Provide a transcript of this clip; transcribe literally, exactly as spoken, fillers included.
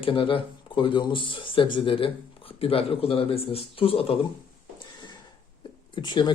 Kenara koyduğumuz sebzeleri, biberleri kullanabilirsiniz. Tuz atalım. üç yemek.